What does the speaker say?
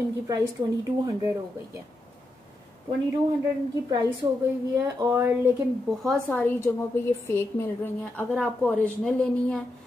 इनकी प्राइस 2200 हो गई है, 2200 इनकी प्राइस हो गई हुई है। और लेकिन बहुत सारी जगहों पे ये फेक मिल रही हैं। अगर आपको ओरिजिनल लेनी है।